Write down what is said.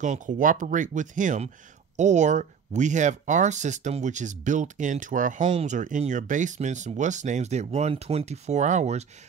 going to cooperate with him, or we have our system, which is built into our homes or in your basements and what's names that run 24 hours.